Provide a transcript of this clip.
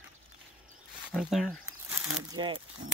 Right there. Jackson.